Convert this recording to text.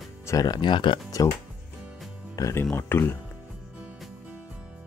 Jaraknya agak jauh dari modul.